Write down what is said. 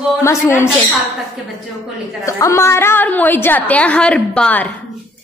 मासूम से। साल तक के बच्चों को लेकर तो अमारा और मोहित जाते हैं हर बार।